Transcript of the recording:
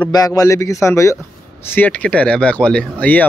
Back वाले भी किसान भाई सीएट के टायर है बैक वाले। ये।